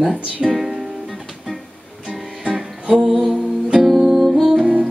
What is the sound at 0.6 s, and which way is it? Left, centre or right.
Music, centre.